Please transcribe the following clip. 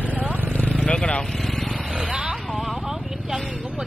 Nước ở đâu? Gì đó, hồ hậu hớn chân cũng.